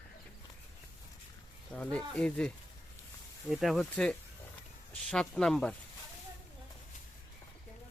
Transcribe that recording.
তাহলে এই যে এটা হচ্ছে 7 নাম্বার।